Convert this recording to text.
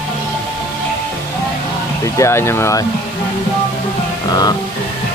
Đi chơi nha mọi người. Đó.